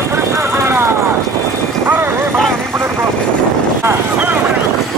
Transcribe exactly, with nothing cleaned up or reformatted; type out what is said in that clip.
Krishna Konar.